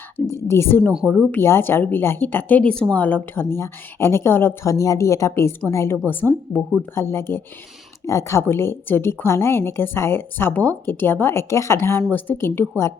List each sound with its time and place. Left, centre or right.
0.3 s a woman's voice: left